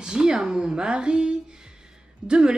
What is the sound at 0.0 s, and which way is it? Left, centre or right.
A woman's voice, right.